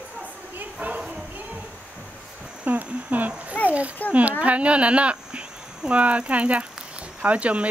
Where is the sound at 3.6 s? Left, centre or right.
Right.